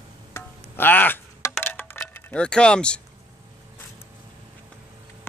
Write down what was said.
Ah! Here it comes.